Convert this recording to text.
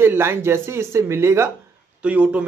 Line जैसे ही इससे मिलेगा तो ये ऑटो।